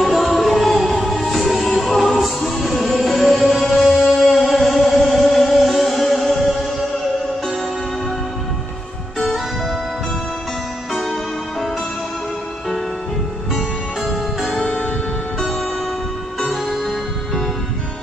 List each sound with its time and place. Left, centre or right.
0.0 s music: centre
10.9 s music: centre
13.5 s music: centre
14.6 s music: centre
16.6 s music: centre